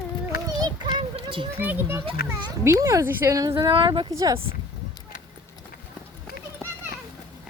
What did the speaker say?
Kangurulara gidelim mi? Bilmiyoruz işte, önümüzde ne var bakacağız. Hadi gidelim.